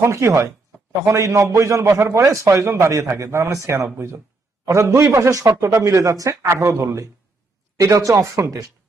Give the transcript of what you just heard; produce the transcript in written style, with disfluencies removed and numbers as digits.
কি হয়? তখন এই 90 জন বসার পরে 6 জন দাঁড়িয়ে থাকে, তার মানে 96 জন। অর্থাৎ দুই পাশের শর্তটা মিলে যাচ্ছে 18 ধরলে। এটা হচ্ছে অপশন টেস্ট।